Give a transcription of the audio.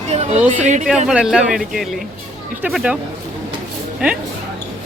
ഓസിന് കിട്ടി നമ്മളെല്ലാം മേടിക്കുകയല്ലേ? ഇഷ്ടപ്പെട്ടോ? ഏ?